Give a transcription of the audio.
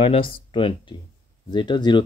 -20, যেটা 0।